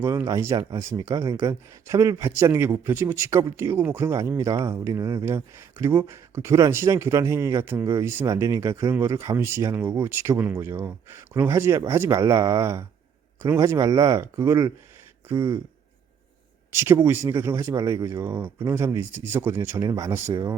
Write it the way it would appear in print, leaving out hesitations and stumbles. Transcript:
건 아니지 않습니까? 그러니까 차별을 받지 않는 게 목표지 뭐 집값을 띄우고 뭐 그런 거 아닙니다. 우리는 그냥 그리고 그 교란 시장 교란 행위 같은 거 있으면 안 되니까 그런 거를 감시하는 거고 지켜보는 거죠. 그런 거 하지 말라. 그런 거 하지 말라. 그거를 그 지켜보고 있으니까 그런 거 하지 말라 이거죠. 그런 사람들이 있었거든요. 전에는 많았어요.